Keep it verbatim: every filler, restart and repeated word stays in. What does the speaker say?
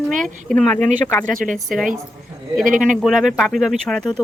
মেয়ে, কিন্তু মাঝখান দিয়ে সব কাজটা চলে এসেছে গাইস। এদের এখানে গোলাপের পাপড়ি পাপড়ি ছড়াতে হতো।